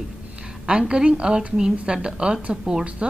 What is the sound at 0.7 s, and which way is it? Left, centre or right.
A woman's voice, right.